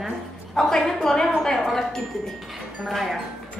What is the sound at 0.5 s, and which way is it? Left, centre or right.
A woman's voice, centre.